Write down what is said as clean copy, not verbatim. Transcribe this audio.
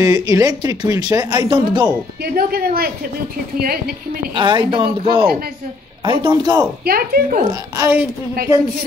Electric wheelchair, I don't go. You're not getting an electric wheelchair till you're out in the community. I don't go. I don't go. Yeah, I do go. I can.